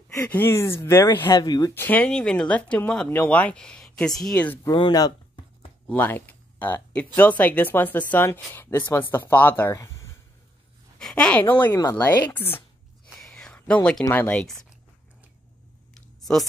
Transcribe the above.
He's very heavy. We can't even lift him up. You know why? Because he is grown up like, it feels like this one's the son, this one's the father. Hey, don't look at my legs. Don't look at my legs. So.